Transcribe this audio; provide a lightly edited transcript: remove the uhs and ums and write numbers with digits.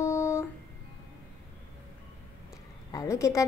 Lalu kita